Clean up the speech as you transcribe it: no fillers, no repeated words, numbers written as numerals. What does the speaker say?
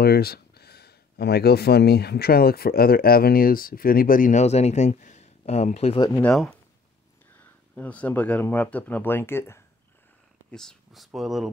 On my GoFundMe. I'm trying to look for other avenues. If anybody knows anything, please let me know. Little Simba got him wrapped up in a blanket. He's a spoiled little